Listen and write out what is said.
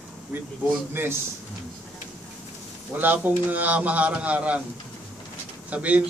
With boldness. Wala pong maharang-harang. Sabihin.